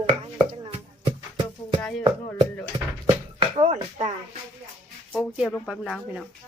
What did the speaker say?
งไว้จักหน่อย เครื่องปรุงได้เยอะนัวล้วน โอ้น้ำตาล ๆโอ้เทียบลงไปล้างพี่น้อง